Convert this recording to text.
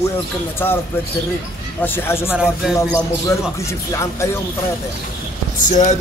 خويا كنعترف بهذا الدري راه شي حاجة تبارك الله، اللهم بارك، وكيجيب في العنقيه ومطريطيه. الشهادة.